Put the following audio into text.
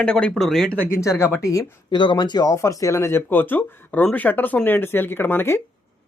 అంటే కూడా ఇప్పుడు రేటు తగ్గించారు కాబట్టి ఇది ఒక మంచి ఆఫర్ సేల్ అనే చెప్పుకోవచ్చు. రెండు షట్టర్స్ ఉన్నాయండి సేల్కి ఇక్కడ మనకి.